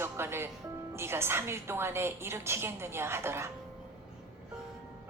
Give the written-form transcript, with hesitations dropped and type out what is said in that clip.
지었거늘 네가 3일 동안에 일으키겠느냐 하더라.